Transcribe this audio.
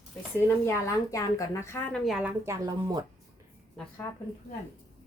ไปซื้อน้ำยาล้างจานก่อนนะคะ น้ำยาล้างจานเราหมด นะคะเพื่อนๆ